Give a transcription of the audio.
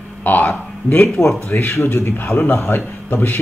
আর net worth ratio যদি ভালো না হয়, তবে।